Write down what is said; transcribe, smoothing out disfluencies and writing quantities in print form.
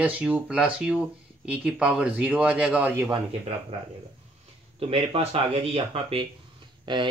U plus u e की power 0 आ जाएगा और ये 1 के बराबर आ जाएगा। तो मेरे पास आ गया जी यहाँ पे।